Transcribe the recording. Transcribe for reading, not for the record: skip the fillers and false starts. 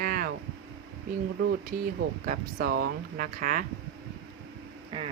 9 วิ่งรูดที่ 6 กับ 2 นะคะ